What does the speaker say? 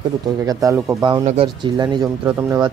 કરું તો કે તાલુકો ભાવનગર જિલ્લાની જો મિત્રો તમને વાત.